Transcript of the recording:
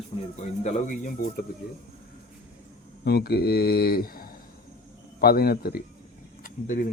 பண்ணியிருக்கோம். இந்த அளவுக்கு ஈயம் போட்டதுக்கு நமக்கு பார்த்தீங்கன்னா தெரியும், தெரியுதுங்களா?